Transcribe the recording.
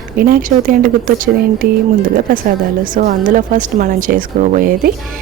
వినాయక చవితి అంటే గుర్తొచ్చేది ఏంటి? ముందుగా ప్రసాదాలు. సో అందులో ఫస్ట్ మనం చేసుకోబోయేది